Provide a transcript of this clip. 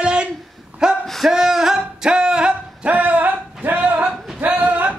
Up, toe, up, toe, up, toe, up, toe, up, toe, up.